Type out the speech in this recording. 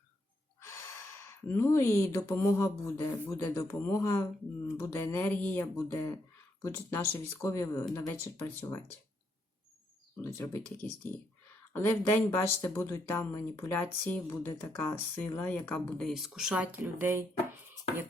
Ну і допомога буде. Буде допомога, буде енергія, будуть наші військові на вечір працювати. Будуть робити якісь дії. Але вдень, бачите, будуть там маніпуляції, буде така сила, яка буде іскушати людей.